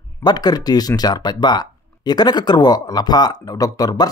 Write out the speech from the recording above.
bad ka riti synshar paidbah. Ïa kane ka kyrwoh la phah da u Dr.